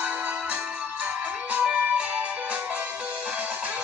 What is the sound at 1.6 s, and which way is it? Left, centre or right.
Music, centre.